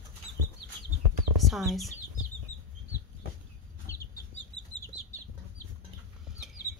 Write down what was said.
Size.